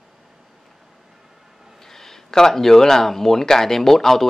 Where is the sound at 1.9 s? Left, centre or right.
Centre.